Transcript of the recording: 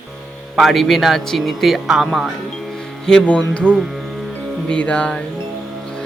পারিবে না চিনিতে আমায়, হে বন্ধু বিদায়।